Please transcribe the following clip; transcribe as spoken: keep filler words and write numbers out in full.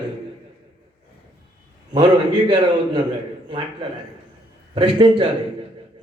మౌనం అంగీకారం అవుతుంది అన్నాడు. మాట్లాడాలి, ప్రశ్నించాలి.